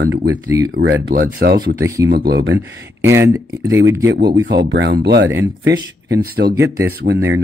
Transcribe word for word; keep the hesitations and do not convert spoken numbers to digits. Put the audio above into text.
With the red blood cells, with the hemoglobin, and they would get what we call brown blood. And fish can still get this when they're